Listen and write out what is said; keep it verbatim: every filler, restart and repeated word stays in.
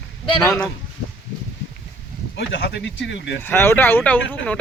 নাও নাও। ওই যে হাতে নিচ্ছি রে উঠে। হ্যাঁ, ওটা ওটা উঠুক না। ওটা।